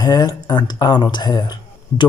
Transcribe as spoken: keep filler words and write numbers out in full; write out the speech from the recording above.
Here and anode here.